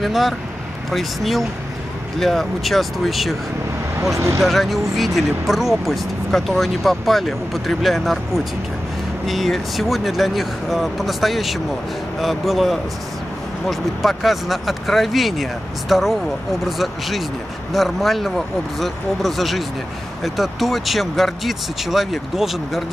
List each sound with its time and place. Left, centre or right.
0.0 s speech: centre
4.1 s speech: right
4.4 s speech: centre